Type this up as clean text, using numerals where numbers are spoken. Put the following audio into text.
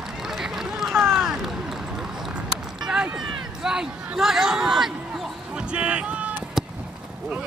Right.